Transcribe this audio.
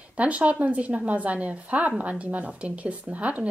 Dann schaut man sich nochmal seine Farben an, die man auf den Kisten hat. Und